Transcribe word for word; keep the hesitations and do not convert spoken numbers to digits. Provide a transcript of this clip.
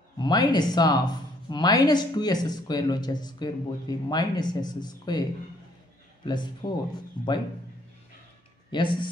Minus of minus two s స్క్వేర్లోంచి yes square పోతే minus s square plus four by s.